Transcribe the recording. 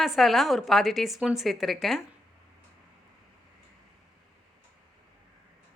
மசாலா ஒரு பாதி டீஸ்பூன் சேர்த்துருக்கேன்.